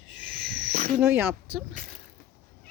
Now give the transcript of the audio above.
Şunu yaptım.